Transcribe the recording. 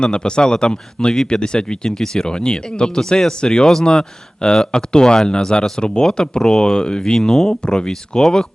Написала там нові 50 відтінків сірого. Ні. Тобто Ні, ні. це є серйозна, актуальна зараз робота про війну, про військових.